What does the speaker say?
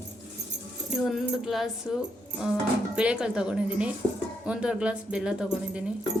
ಒಂದು ಗ್ಲಾಸು ಬೇಳೆಕಾಳು ತೊಗೊಂಡಿದ್ದೀನಿ, 1.5 ಗ್ಲಾಸ್ ಬೆಲ್ಲ ತೊಗೊಂಡಿದ್ದೀನಿ.